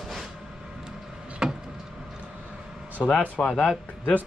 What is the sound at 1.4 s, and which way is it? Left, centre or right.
Vehicle, centre.